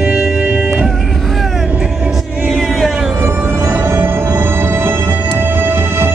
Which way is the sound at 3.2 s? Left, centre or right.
Right.